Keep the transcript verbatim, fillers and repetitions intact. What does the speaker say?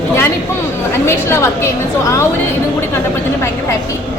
ഞാനിപ്പം അന്വേഷണ വർക്ക് ചെയ്യുന്നത്. സോ ആ ഒരു ഇതും കൂടി കണ്ടപ്പോഴത്തേന് ഭയങ്കര ഹാപ്പി.